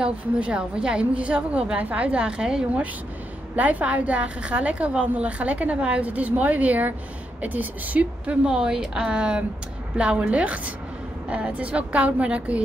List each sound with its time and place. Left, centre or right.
0.0 s a woman's voice: centre
3.5 s a woman's voice: right